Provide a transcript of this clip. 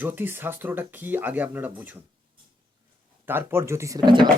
জ্যোতিষশাস্ত্রটা কি আগে আপনারা বুঝুন, তারপর জ্যোতিষের কাছে।